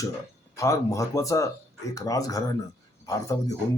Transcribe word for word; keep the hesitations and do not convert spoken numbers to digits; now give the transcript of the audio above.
फार महत्त्वाचा एक राजघराणं भारतामध्ये होऊन.